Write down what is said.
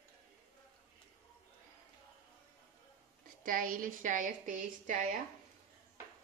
സ്റ്റൈലിഷായ ടേസ്റ്റായ.